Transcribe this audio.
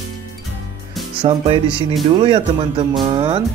Sampai di sini dulu ya teman-teman.